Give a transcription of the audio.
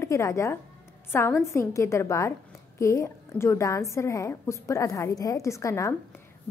के राजा सावन सिंह के दरबार के जो डांसर है उस पर आधारित है, जिसका नाम।